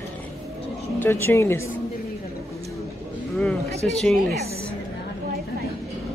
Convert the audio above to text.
ཅོ་ཆུང་ལེས། ཅོ་ཆུང་ལེས།